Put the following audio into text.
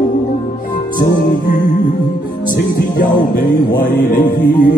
終於青天優美為你。